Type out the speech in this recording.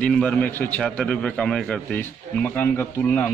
दिन भर में 176 रुपये कमाई करते हैं। इस मकान का तुलना।